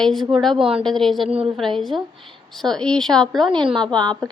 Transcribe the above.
Price కూడా బాగుంటుంది, reasonable price. So ఈ షాప్లో నేను మా పాపకి.